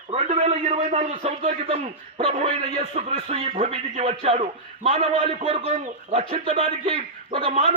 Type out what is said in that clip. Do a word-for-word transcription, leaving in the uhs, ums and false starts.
రెండు వేల ఇరవై నాలుగు సంవత్సరాల క్రితం ప్రభు అయిన యేసుక్రీస్తు ఈ భూమి మీదికి వచ్చాడు. మానవాళి కొరకు రక్షించడానికి ఒక మానవ.